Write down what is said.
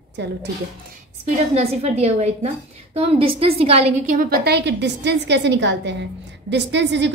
चलो ठीक है, स्पीड ऑफ नसीफर दिया हुआ है इतना, तो हम डिस्टेंस निकालेंगे क्योंकि हमें पता है कि डिस्टेंस कैसे निकालते हैं। Distance is